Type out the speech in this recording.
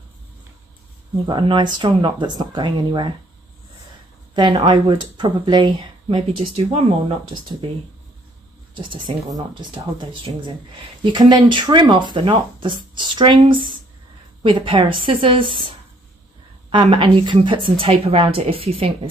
And you've got a nice strong knot that's not going anywhere. Then I would probably maybe just do one more knot, just a single knot, just to hold those strings in. You can then trim off the knot, the strings, with a pair of scissors, and you can put some tape around it if you think.